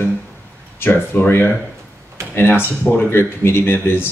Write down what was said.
Joe Florio, and our supporter group committee members,